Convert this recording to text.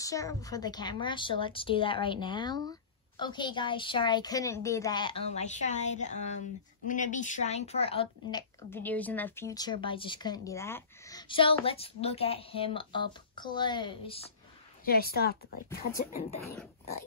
For the camera, so let's do that right now. Okay guys, sorry I couldn't do that. I tried. I'm gonna be trying for up next videos in the future, but I just couldn't do that. So let's look at him up close. So I still have to like touch it and thing. Like.